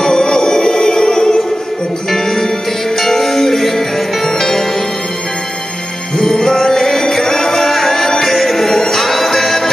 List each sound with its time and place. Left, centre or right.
0.0 s music: left
2.0 s music: centre
6.3 s music: centre